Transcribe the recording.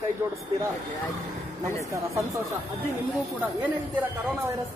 ಕೈ ಜೋಡಿಸ್ತೀರಾ? ನಮಸ್ಕಾರ, ಸಂತೋಷ. ಅಜ್ಜಿ, ನಿಮಗೂ ಕೂಡ ಏನ್ ಹೇಳ್ತೀರಾ ಕರೋನಾ ವೈರಸ್?